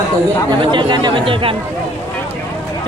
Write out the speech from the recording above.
เดี๋ยวมาเจอกันเดี๋ยวมาเจอกัน.